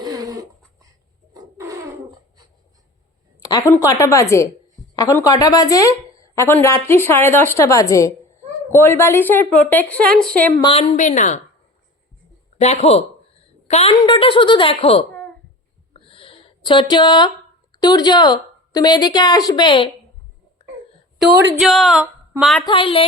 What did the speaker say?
এখন কটা বাজে? এখন কটা বাজে? এখন রাত্রি 10:30 বাজে। কোলবালিশের প্রোটেকশন সে মানবে না। দেখো কাণ্ডটা শুধু দেখো। ছোট তুর্য, তুমি এদিকে আসবে। তুর্য মাথায়।